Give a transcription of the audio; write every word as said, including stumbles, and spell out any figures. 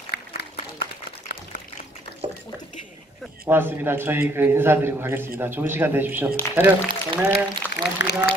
고맙습니다. 저희 그 인사드리고 가겠습니다. 좋은 시간 되십시오. 차렷, 네, 고맙습니다.